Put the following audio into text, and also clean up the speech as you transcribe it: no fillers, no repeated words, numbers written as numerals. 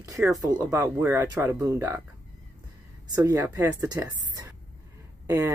Careful about where I try to boondock. So yeah, I passed the test. And